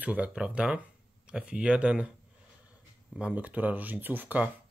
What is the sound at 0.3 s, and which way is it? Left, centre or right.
Speech, centre.